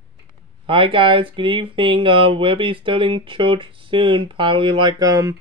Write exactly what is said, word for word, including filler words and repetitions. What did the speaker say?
Hi guys, good evening. Uh, we'll be starting church soon, probably like um.